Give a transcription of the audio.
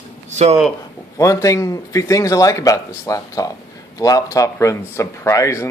So, few things I like about this laptop. The laptop runs surprisingly